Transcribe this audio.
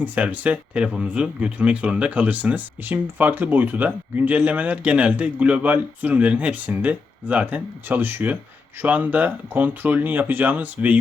Servise telefonunuzu götürmek zorunda kalırsınız. İşin bir farklı boyutu da güncellemeler genelde global sürümlerin hepsinde zaten çalışıyor. Şu anda kontrolünü yapacağımız ve